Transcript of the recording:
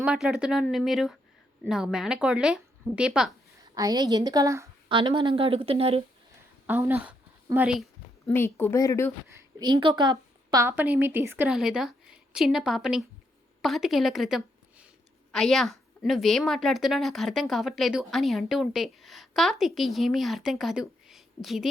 మాట్లాడుతున్నాను మీరు? నా మేనకోడలే దీప. అయినా ఎందుకలా అనుమానంగా అడుగుతున్నారు? అవునా, మరి మీ కుబేరుడు ఇంకొక పాపనేమీ తీసుకురాలేదా? చిన్న పాపని 25 ఏళ్ల క్రితం. అయ్యా నువ్వేం మాట్లాడుతున్నా నాకు అర్థం కావట్లేదు అని అంటూ ఉంటే కార్తీక్కి ఏమీ అర్థం కాదు. ఇది.